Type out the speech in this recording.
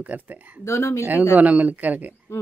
करते हैं। दोनों मिल कर के।